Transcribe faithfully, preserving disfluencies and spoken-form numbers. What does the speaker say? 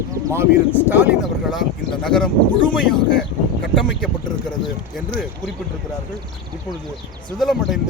மாவீரன் ஸ்டாலின் அவர்களால் இந்த நகரம் முழுமையாக கட்டமைக்கப்பட்டிருக்கிறது என்று குறிப்பிட்டிருக்கிறார்கள். இப்பொழுது சிதலமடைந்த.